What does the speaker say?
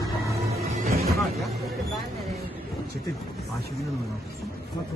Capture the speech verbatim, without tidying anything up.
Çetin, Ayşegül Hanım'ın otursun.